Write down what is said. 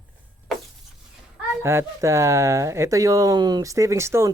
At ito yung stepping stone.